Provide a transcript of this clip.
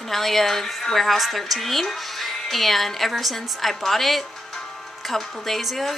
Finale of Warehouse 13, and ever since I bought it a couple days ago,